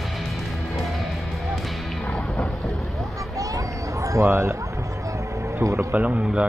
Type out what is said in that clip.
Wala. Tsura pa lang.